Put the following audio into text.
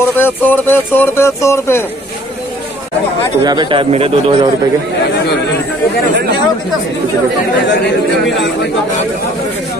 100 रुपये, 100 रुपये, 100 रुपये, 100 रुपये। तो यहाँ पे टैब मिले 2-2 हज़ार रुपये के।